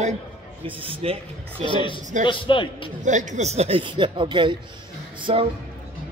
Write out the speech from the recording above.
This is Snake. So This is the snake. Snake the snake. Yeah, okay. So.